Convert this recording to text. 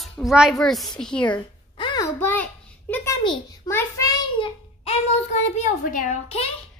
River's here. Oh, but look at me. My friend Elmo's going to be over there, okay?